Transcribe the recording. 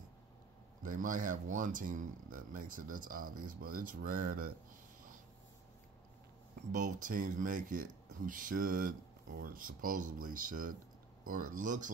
They might have one team that makes it, that's obvious, but it's rare that both teams make it who should or supposedly should, or it looks